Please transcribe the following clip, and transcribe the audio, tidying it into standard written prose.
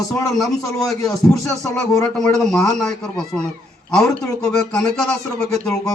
ಬಸವಣ್ಣರು ನಮ್ಮ ಸಲುವಾಗಿ, ಅಸ್ಪೃಶ್ಯರ ಸಲುವಾಗಿ ಹೋರಾಟ ಮಾಡಿದ ಮಹಾನ್ ನಾಯಕರು ಬಸವಣ್ಣ. ಅವ್ರು ತಿಳ್ಕೊಬೇಕು, ಕನಕದಾಸರ ಬಗ್ಗೆ ತಿಳ್ಕೊಬೇಕು.